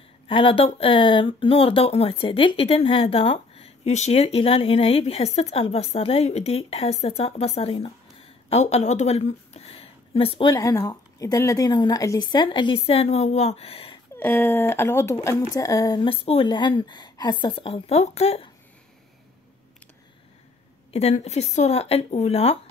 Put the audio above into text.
على ضوء نور ضوء معتدل. إذن هذا يشير إلى العناية بحاسة البصر، لا يؤذي حاسة بصرنا أو العضو المسؤول عنها. إذا لدينا هنا اللسان، اللسان وهو العضو المسؤول عن حاسة الذوق. إذا في الصورة الأولى.